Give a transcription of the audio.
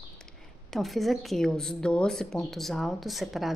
Então, fiz aqui os 12 pontos altos separados.